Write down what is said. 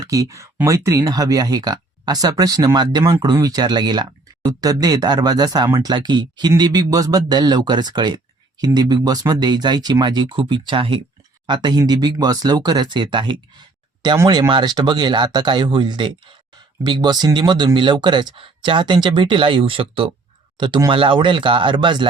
की मैत्रीण हवी आहे का, असा प्रश्न माध्यमांकडून विचारला गेला. उत्तर देत अरबाज असा म्हटला की हिंदी बिग बॉसबद्दल लवकरच कळेल. हिंदी बिग बॉसमध्ये जायची माझी खूप इच्छा आहे. आता हिंदी बिग बॉस लवकरच येत आहे, त्यामुळे महाराष्ट्र बघेल आता काय होईल ते. बिग बॉस हिंदीमधून मी लवकरच चाहत्यांच्या भेटीला येऊ शकतो. तर तुम्हाला आवडेल का अरबाजला?